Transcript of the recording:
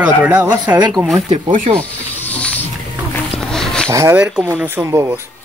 Al otro lado, vas a ver cómo este pollo. Vas a ver cómo no son bobos.